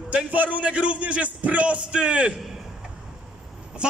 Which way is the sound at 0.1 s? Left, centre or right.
Right.